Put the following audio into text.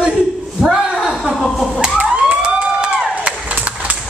Brown.